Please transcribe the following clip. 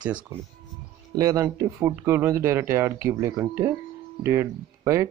చేసుకోవాలి. లేదంటే food cube నుంచి direct add cube లేకుంటే డివైడ్ బై.